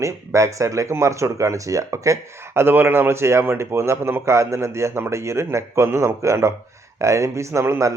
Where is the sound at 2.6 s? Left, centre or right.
Right.